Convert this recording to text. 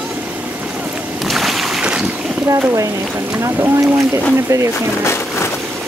Get out of the way, Nathan. You're not the only one getting a video camera.